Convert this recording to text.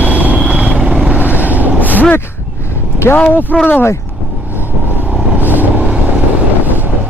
क्या of road था भाई।